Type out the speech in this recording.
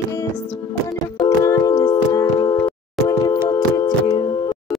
Is wonderful kindness and wonderful to do.